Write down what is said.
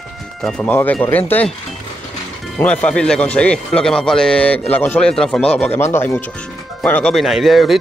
Transformador de corriente. No es fácil de conseguir. Lo que más vale la consola y el transformador, porque mandos hay muchos. Bueno, ¿qué opináis? 10 euritos.